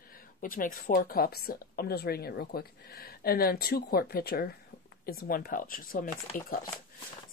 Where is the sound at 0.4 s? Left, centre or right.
Left.